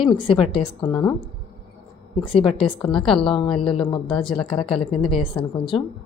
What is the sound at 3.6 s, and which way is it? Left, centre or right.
Speech, centre.